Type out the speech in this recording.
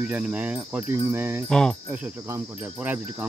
Division में, cutting में, हाँ। ऐसे ऐसे काम करता है, प्राइवेट काम।